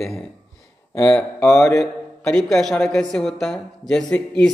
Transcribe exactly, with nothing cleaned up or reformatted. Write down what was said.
हैं। और करीब का इशारा कैसे होता है? जैसे इस।